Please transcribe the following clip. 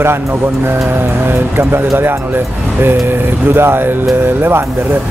Con il campionato italiano, le Grudà e l'Evander.